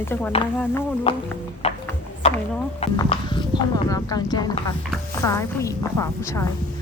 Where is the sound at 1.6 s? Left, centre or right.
Centre.